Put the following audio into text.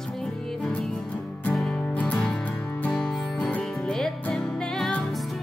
Me if you can. We let them down.